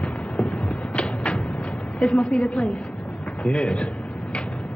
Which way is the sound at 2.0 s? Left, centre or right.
Left.